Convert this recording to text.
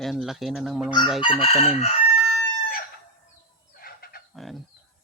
Ayan, laki na ng malunggay ko na tanim. Ayan.